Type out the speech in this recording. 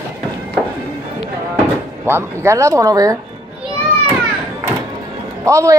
Well, you got another one over here. Yeah. All the way.